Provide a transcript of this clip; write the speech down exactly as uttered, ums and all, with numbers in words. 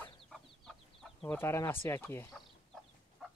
Voltaram a nascer aqui.